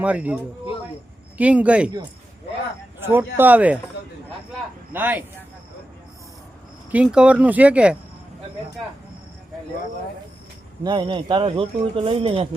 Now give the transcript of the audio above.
મારી દીધો. કિંગ ગઈ, શોટ તો આવે. નહીં. કિંગ કવરનું છે કે નહીં? નહીં, તારે જોતું હોય તો લઈ લે અહીંયાથી.